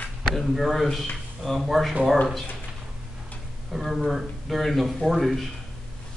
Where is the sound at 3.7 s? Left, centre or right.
Centre.